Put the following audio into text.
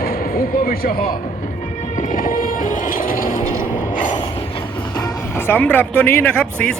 उपविशः। สำหรับตัวนี้นะครับสี